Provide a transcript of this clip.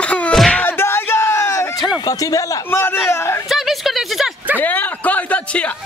चलो कथी भेला? मारे चल बिस्कुट दै छी चल। ए कह दै छिया।